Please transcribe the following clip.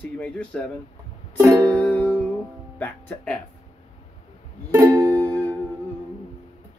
C major 7, 2, back to F. U.